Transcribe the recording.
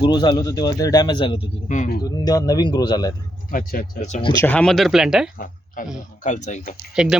Grow झालं होतं तेव्हा ते डॅमेज झालं होतं तिथून. तिथून तेव्हा नवीन ग्रो झाला ते. अच्छा अच्छा त्याच्यामुळे. अच्छा, हा मदर प्लांट आहे. खालचा एकदम. एकदम.